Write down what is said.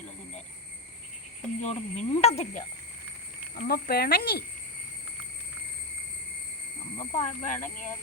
നിന്നെ എന്നോട് മിണ്ടത്തില്ല. അമ്മ പിണങ്ങി, അമ്മ പിണങ്ങി.